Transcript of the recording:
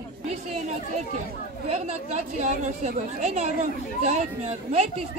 მისი ენაც ერთია, ქვეყნად კაცი არ არსებობს, ენა რომ დაექმნიათ ღმერთის.